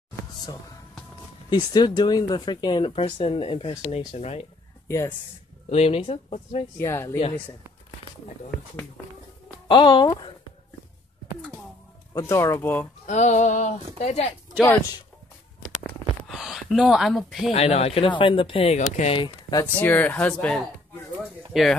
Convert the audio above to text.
So he's still doing the freaking person impersonation, right? Yes. Liam Neeson? What's his face? Yeah, Liam Neeson. I don't want to. Oh! Adorable. Oh, George. No, I'm a pig. I know, I couldn't find the pig, okay? That's your husband. Your